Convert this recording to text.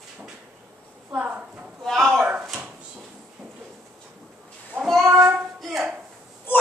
Flower. Flower. One more. Yeah.